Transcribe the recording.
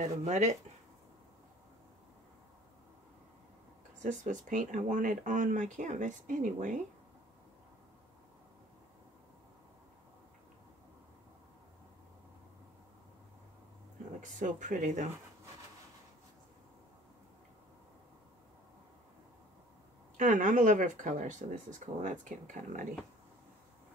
Mud it. Because this was paint I wanted on my canvas anyway. That looks so pretty though. I don't know, I'm a lover of color, so this is cool. That's getting kind of muddy.